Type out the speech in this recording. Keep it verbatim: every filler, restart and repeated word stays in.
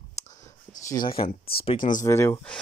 Jeez, I can't speak in this video.